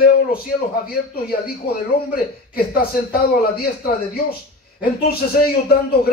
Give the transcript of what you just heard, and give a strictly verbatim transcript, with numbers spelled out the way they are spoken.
Veo los cielos abiertos y al Hijo del Hombre que está sentado a la diestra de Dios. Entonces ellos, dando